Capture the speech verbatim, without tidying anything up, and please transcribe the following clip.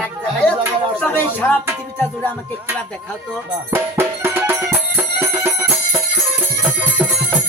তবে এই সারা পৃথিবীটা জুড়ে আমাকে একটিবার দেখাও তো।